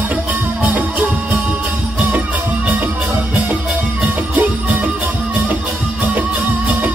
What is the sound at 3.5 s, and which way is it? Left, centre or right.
Music, right.